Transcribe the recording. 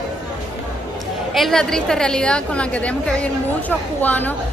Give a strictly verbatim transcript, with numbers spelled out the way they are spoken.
Es la triste realidad con la que tenemos que vivir muchos cubanos.